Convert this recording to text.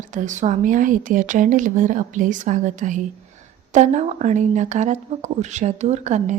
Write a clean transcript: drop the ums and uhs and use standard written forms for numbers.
तर स्वामी आहेत या चॅनलवर आपले स्वागत आहे. तणाव आणि नकारात्मक ऊर्जा दूर करण्यासाठी.